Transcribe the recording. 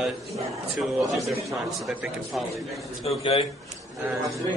To other plants so that they can pollinate. Okay. And